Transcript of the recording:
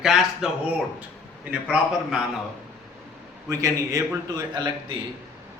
Cast the vote in a proper manner, we can able to elect the